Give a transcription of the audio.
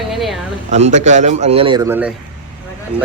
അങ്ങനെയാണ്. അന്തക്കാലം അങ്ങനെയായിരുന്നല്ലേ?